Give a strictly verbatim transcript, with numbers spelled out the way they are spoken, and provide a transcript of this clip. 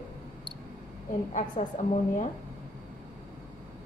in excess ammonia.